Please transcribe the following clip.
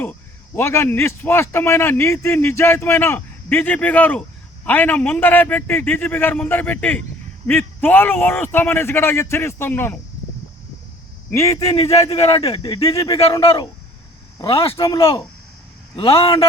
ఒక నిస్పష్టమైన నీతి నిజాయితీమైన డీజీపీ గారు ఆయన ముందరే పెట్టి, డీజీపీ గారు ముందరే పెట్టి మీ తోలు ఓడుస్తామనేసి కూడా హెచ్చరిస్తున్నాను. నీతి నిజాయితీ గారు డీజీపీ గారు ఉన్నారు. రాష్ట్రంలో లా అండ్